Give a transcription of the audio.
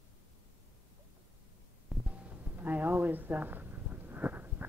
I always